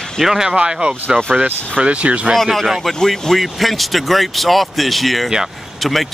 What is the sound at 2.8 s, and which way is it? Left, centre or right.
Speech, centre.